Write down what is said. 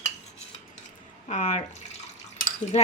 আর।